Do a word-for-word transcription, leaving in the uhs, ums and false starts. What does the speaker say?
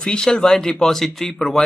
Official Wine repository provides